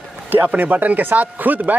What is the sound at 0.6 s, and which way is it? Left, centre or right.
Speech, right.